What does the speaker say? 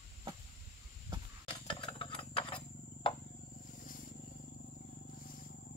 (no speech)